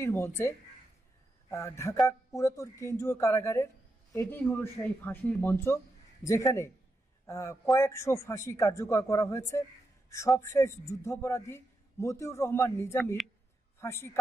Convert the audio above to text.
মঞ্চে ঢাকা পুরাতন কেন্দ্রীয় কারাগারের এটিই হলো সেই ফাঁসির মঞ্চ, যেখানে কয়েকশো ফাঁসি কার্যকর করা হয়েছে। সবশেষ যুদ্ধাপরাধী মতিউর রহমান নিজামীর ফাঁসি।